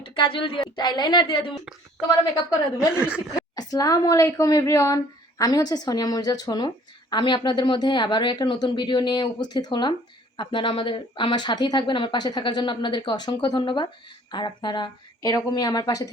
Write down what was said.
একটু কাজল দিয়ে, একটু আইলাইনার দিয়ে দিব, তোমার মেকআপ করে দেবো। আসসালামু আলাইকুম এভরিওয়ান, আমি হচ্ছে সোনিয়া মির্জা ছনু। আমি আপনাদের মধ্যে আবারও একটা নতুন ভিডিও নিয়ে উপস্থিত হলাম। আপনারা আমার সাথেই থাকবেন, আমার পাশে থাকার জন্য আপনাদেরকে অসংখ্য ধন্যবাদ। আর আপনারা এরকমই আমার পাশে।